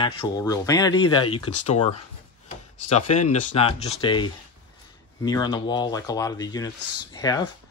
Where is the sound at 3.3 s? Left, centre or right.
Centre.